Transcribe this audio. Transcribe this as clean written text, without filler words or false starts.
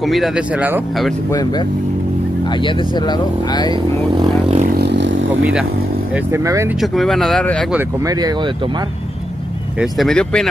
Comida de ese lado, a ver si pueden ver. Allá de ese lado hay mucha comida. Me habían dicho que me iban a dar algo de comer y algo de tomar. Me dio pena.